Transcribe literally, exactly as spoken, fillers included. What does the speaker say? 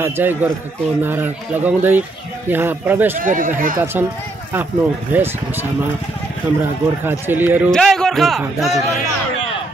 जय गोर्खाको नारा लगाउँदै यहाँ प्रवेश गरिरहेका छन् आफ्नो वेशभूषामा हाम्रा गोर्खा चेलीहरू, जय गोर्खा। गोर्खा दाजुभाइहरू।